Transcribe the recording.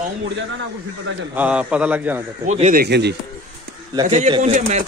पाँव मुड़ जाता ना आपको, फिर पता चलता। हाँ, पता लग जाना था। ये देखें जी। अच्छा, ये कौन सी?